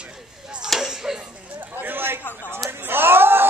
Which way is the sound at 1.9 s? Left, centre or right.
Right.